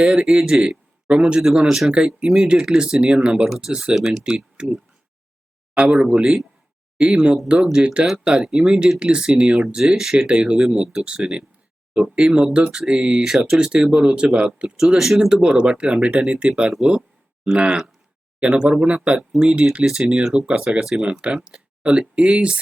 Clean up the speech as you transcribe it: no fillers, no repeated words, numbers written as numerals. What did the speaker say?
এর এই যে ক্রমবর্ধিত গণসংখ্যায় immediately senior number হচ্ছে 72। আবার বলি, এই মধ্যক যেটা তার ইমিডিয়েটলি সিনিয়র যে সেটাই হবে মধ্যক শ্রেণী। তো এই মধ্যক এই 47 থেকে বড় হচ্ছে 72, 84 কিন্তু বড়, বাট আমরা এটা নিতে পারবো না। কেন পারবো না? তার ইমিডিয়েটলি সিনিয়র খুব কাছাকাছি মানটা। তাহলে এই